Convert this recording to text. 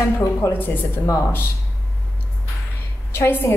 Temporal qualities of the marsh. Tracing